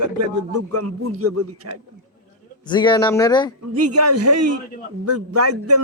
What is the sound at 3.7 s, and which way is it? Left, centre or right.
A man's voice, right.